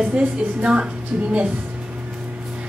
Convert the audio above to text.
This is not to be missed.